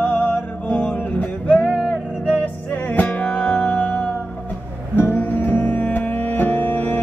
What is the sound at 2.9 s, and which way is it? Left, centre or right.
Music, left.